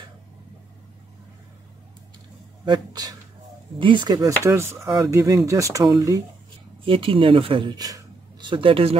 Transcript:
But these capacitors are giving just only 80 nanofarad, so that is